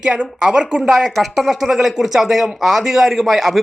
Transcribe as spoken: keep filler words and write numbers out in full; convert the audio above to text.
അവർക്കുണ്ടായ കഷ്ടനഷ്ടതകളെക്കുറിച്ച് അദ്ദേഹം ആധികാരികമായി.